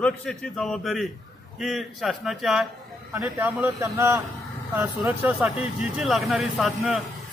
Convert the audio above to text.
सुरक्षेची जबाबदारी ही शासनाची आहे आणि त्यामुळं त्यांना सुरक्षेसाठी जी जी लागणारी साधनं.